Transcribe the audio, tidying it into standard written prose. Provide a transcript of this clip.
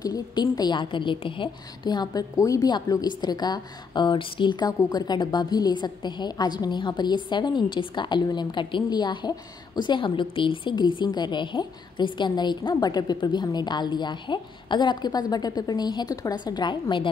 के लिए टिन तैयार कर लेते हैं। तो यहाँ पर कोई भी आप लोग इस तरह का स्टील का कुकर का डब्बा भी ले सकते हैं। आज मैंने यहाँ पर ये 7 इंचेस का एल्यूमिनियम का टिन लिया है। उसे हम लोग तेल से ग्रीसिंग कर रहे हैं और इसके अंदर एक ना बटर पेपर भी हमने डाल दिया है। अगर आपके पास बटर पेपर नहीं है तो थोड़ा सा ड्राई मैदा।